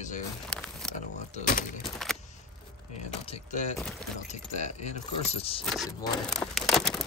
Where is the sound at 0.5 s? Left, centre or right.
Centre.